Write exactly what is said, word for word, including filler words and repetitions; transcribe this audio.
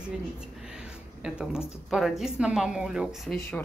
Извините. Это у нас тут парадиз на маму улегся еще.